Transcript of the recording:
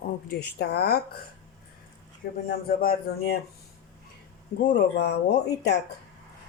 O, gdzieś tak, żeby nam za bardzo nie górowało. I tak.